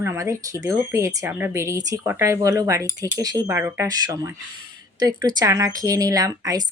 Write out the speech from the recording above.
আমাদের খিদেও পেয়েছে। আমরা বেরিয়েছি কটায় বলো বাড়ি থেকে? সেই 12টার সময়। তো একটু চানা খেয়ে নিলাম, আইস।